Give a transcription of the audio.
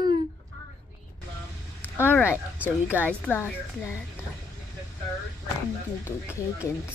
Alright, so you guys last that. Do cake and.